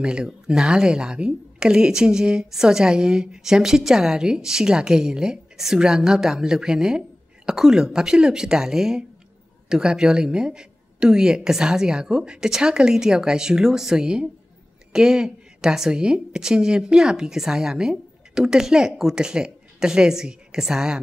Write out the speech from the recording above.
မယ်လို့နားလည်လာပြီ။ကလေးအချင်းချင်းစော့ကြရင်ရန်ဖြစ်ကြတာတွေရှိလာခဲ့ရင်လေဆူရာငေါက်တာမလုပ်ဖ ဲနဲ့ အခုလိုဘာဖြစ်လို့ဖြစ်တာလဲ။သူကပြောလိမ့်မယ်။သူ့ရဲ့ကစားစရာကိုတခြားကလေးတယောက်ကယူလို့ဆိုရင်ကဲဒါဆိုရင်အချင်းချင်းမျှပြီးကစားရမယ်။သူတစ်လှည့်ကိုတစ်လှည့်တစ်လှည့်စီကစားရ